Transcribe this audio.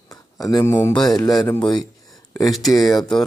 അതിന് മുമ്പ് എല്ലാവരും പോയി രജിസ്റ്റർ ചെയ്യാത്തവർ.